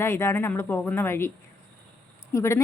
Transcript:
ഇതാണ് നമ്മൾ പോകുന്ന വഴി. ഇവിടുന്ന്.